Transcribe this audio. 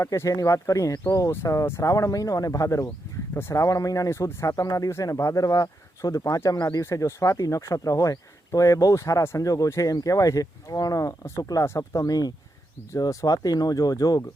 વાક્ય છે એની વાત કરીએ તો શ્રાવણ મહિનો અને ભાદરવો, તો શ્રાવણ મહિનાની સુદ સાતમના દિવસે અને ભાદરવા સુદ પાંચમના દિવસે જો સ્વાતિ નક્ષત્ર હોય તો એ બહુ સારા સંજોગો છે એમ કહેવાય છે. શ્રાવણ શુક્લા સપ્તમી સ્વાતિનો જો જોગ.